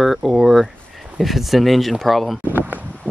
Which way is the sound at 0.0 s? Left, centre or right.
Centre.